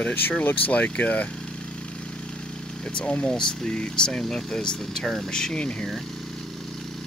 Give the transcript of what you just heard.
But it sure looks like it's almost the same length as the entire machine here.